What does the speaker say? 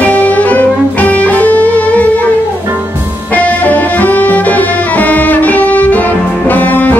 (no speech)